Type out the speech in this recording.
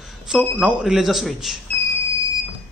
So now release the switch.